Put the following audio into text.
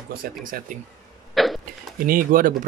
Gue setting-setting. Ini gue ada beberapa.